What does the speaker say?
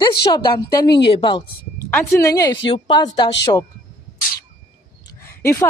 This shop that I'm telling you about, Auntie Nenye, if you pass that shop, in fact,